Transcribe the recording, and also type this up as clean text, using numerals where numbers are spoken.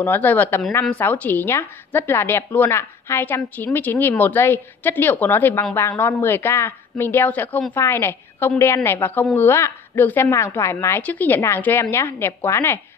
Nó rơi vào tầm 5-6 chỉ nhá. Rất là đẹp luôn ạ. 299.000 một dây. Chất liệu của nó thì bằng vàng non 10K. Mình đeo sẽ không phai này, không đen này và không ngứa ạ. Được xem hàng thoải mái trước khi nhận hàng cho em nhá. Đẹp quá này.